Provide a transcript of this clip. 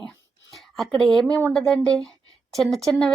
అక్కడ ఏమీ ఉండదండి. చిన్న చిన్న.